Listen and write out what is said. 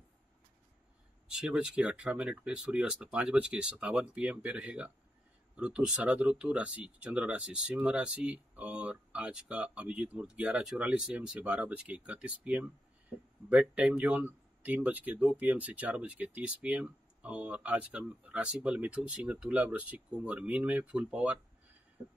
6:18 पे, सूर्यास्त 5:57 PM पे रहेगा। ऋतु शरद ऋतु, राशि चंद्र राशि सिंह राशि और आज का अभिजीत मुहूर्त 11:44 AM से 12:31 PM। Bed time zone 3:02 PM से 4:30 PM और आज का राशिफल मिथुन, सिंह, तुला, वृश्चिक, कुंभ और मीन में फुल पावर।